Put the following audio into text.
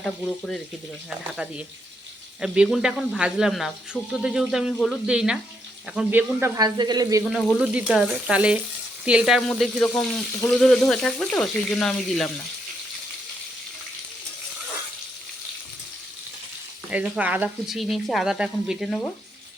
গুঁড়ো করে রেখে দিলাম এখানে ঢাকা দিয়ে। আর বেগুনটা এখন ভাজলাম না, শুক্তোতে যেহেতু আমি হলুদ দিই না, এখন বেগুনটা ভাজতে গেলে বেগুনে হলুদ দিতে হবে, তাহলে তেলটার মধ্যে কীরকম হলুদ হলুদ হয়ে থাকবে, তো সেই জন্য আমি দিলাম না। এই দেখো আদা কুচিয়ে নিয়েছি, আদাটা এখন বেটে নেবো।